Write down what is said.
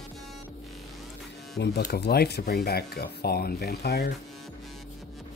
One Book of Life to bring back a fallen vampire.